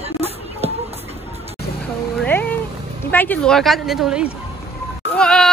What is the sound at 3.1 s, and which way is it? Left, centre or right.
A woman's voice, centre.